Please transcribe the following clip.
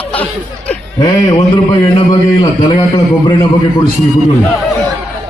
ಏ, 1 ರೂಪಾಯಿ ಎಣ್ಣೆ ಬಗ್ಗೆ ಇಲ್ಲ, ತಲೆಗೆ ಹಾಕೊಳ್ಳೋ ಕೊಬ್ಬರಿ ಎಣ್ಣೆ ಬಗ್ಗೆ ಕೊಡಿಸ್ತೀನಿ, ಕೂತ್ಕೊಳ್ಳಿ.